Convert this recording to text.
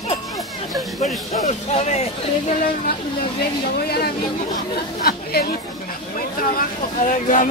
Por eso lo sabes. Eso lo sé, digo, voy ahora mismo a ver puesto abajo.